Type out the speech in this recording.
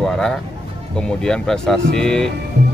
Juara, kemudian prestasi.